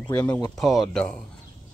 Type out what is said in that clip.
Grilling with Pawdog.